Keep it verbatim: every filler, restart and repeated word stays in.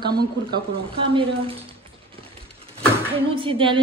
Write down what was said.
Cam încurc acolo în cameră. Renuție de ale.